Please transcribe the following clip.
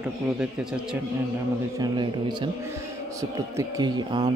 নাটকগুলো দেখতে চাচ্ছেন অ্যান্ড আমাদের চ্যানেলে রয়েছেন, সো প্রত্যেককেই।